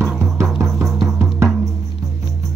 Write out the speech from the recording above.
(no speech)